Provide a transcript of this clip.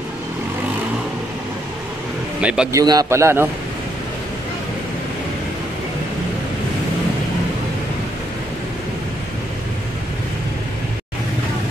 May bagyo nga pala, no?